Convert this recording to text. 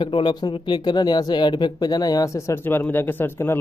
Effect वाले option पर click करना, यहाँ से ऐड इफेक्ट पे जाना, यहाँ से सर्च बार में जाकर सर्च करना।